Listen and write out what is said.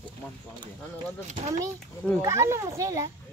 Mami, kaano mo sila?